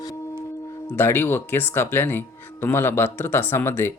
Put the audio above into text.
दाढी व केस कापल्याने तुम्हाला 72 तासामध्ये.